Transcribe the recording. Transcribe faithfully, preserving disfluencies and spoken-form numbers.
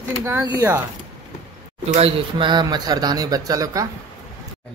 कहाँ गया? तो गाइस इसमें है मच्छरदानी बच्चा लोग का।